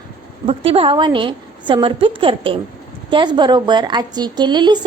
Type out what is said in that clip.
भक्तिभावाने समर्पित करते. त्याचबरोबर आजची केलेली.